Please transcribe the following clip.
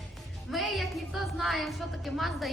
Ми, як ніхто, знаємо, що таке Mazda.